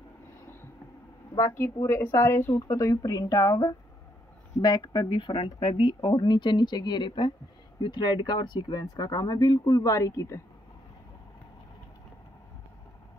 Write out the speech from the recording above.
बाकी पूरे सारे सूट पे तो you print आओगा, बैक पे भी, फ्रंट पे भी, और नीचे नीचे घेरे पे you thread का और सीक्वेंस का काम है, बिल्कुल बारीकी ते।